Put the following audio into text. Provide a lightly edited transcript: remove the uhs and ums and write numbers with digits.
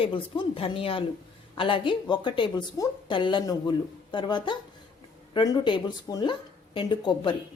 Table spoon ధనియాలు, అలాగే 1 table spoon తెల్ల నువ్వులు, తర్వాత 2 టేబుల్ స్పూన్ల ఎండు కొబ్బరి.